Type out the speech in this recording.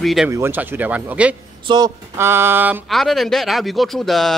Free, then we won't charge you that one. Okay, so other than that, we go through the